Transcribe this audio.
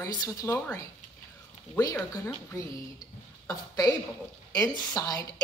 Stories with Lorrie. We are going to read a fable inside